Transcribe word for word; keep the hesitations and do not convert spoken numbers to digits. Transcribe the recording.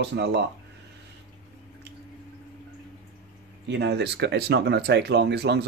Wasn't a lot. You know, it's, it's not gonna take long as long as